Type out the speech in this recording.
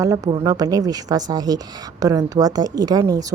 मला पूर्णपणे विश्वास आहे. परंतु आता इराने.